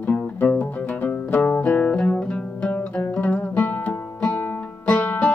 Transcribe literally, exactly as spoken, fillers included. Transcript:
(no speech)